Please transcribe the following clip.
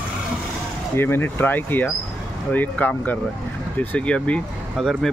ये मैंने ट्राई किया और ये काम कर रहा है। जैसे कि अभी अगर मैं।